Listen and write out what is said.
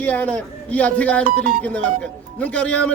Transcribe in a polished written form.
ആണ് ഈ അധികാരത്തിലിരിക്കുന്നവർക്ക്. നിങ്ങൾക്കറിയാമല്ലോ.